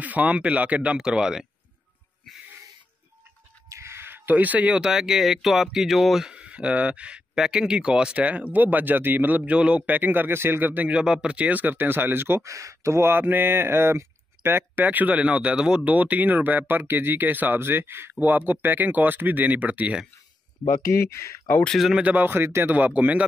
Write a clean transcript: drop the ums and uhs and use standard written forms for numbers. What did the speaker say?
Farm पे ला के dump करवा दें। तो इससे ये होता है कि एक तो आपकी जो पैकिंग की कॉस्ट है वो बच जाती है। मतलब जो लोग पैकिंग करके सेल करते हैं, जब आप परचेज़ करते हैं साइलेज को तो वो आपने पैक शुदा लेना होता है, तो वो 2-3 रुपये पर केजी के हिसाब से वो आपको पैकिंग कॉस्ट भी देनी पड़ती है। बाकी आउट सीज़न में जब आप ख़रीदते हैं तो वो आपको महंगा।